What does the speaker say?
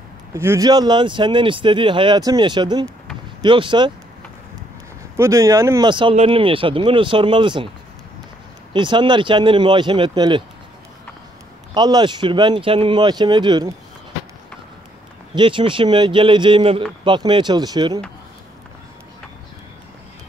Yüce Allah'ın senden istediği hayatı mı yaşadın? Yoksa bu dünyanın masallarını mı yaşadın? Bunu sormalısın. İnsanlar kendini muhakeme etmeli. Allah'a şükür ben kendimi muhakeme ediyorum. Geçmişime, geleceğime bakmaya çalışıyorum.